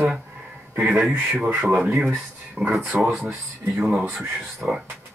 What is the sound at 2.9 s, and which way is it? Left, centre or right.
Speech, centre.